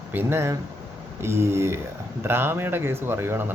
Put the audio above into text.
പിന്നെ ഈ ഡ്രാമയുടെ കേസ് പറയുകയാണെന്നുണ്ടെങ്കിൽ.